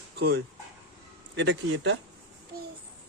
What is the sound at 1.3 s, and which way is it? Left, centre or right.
Speech, right.